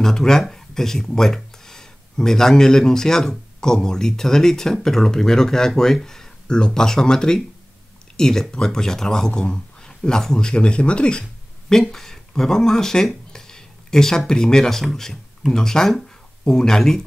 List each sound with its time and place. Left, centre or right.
0.0 s speech: centre
11.7 s speech: centre